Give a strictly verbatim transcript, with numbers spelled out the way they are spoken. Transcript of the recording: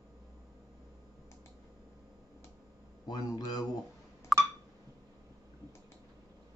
One level.